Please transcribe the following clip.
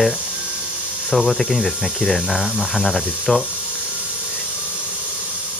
総合的にですね、綺麗な歯並びと。